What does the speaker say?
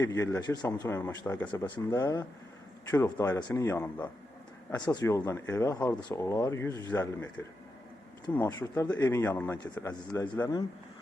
Ev yerləşir Samsun rayon Maştağı qəsəbəsində, Kirov dairəsinin yanında. Əsas yoldan evə hardasa olar 100-150 metr. Bütün marşrutlar da evin yanından keçir, əziz izləyicilərim.